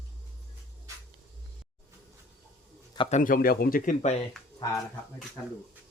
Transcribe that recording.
ครับท่านผู้ชมเดี๋ยวผมจะขึ้นไปทานะครับ ให้ทุกท่านดู